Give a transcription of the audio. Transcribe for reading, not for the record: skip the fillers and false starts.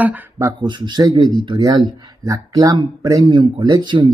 Bajo su sello editorial, la Clamp Premium Collection.